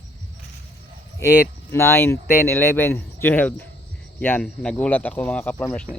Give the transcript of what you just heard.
8, 9, 10, 11, 12. Yan, nagulat ako mga ka-farmers.